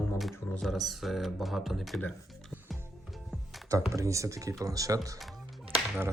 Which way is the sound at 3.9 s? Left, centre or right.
Right.